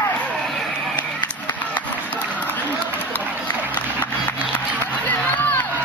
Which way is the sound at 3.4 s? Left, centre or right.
Left.